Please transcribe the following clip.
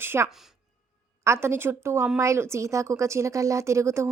అతని చుట్టూ అమ్మాయిలు సీతాకోక చిలకల్లా తిరుగుతూ.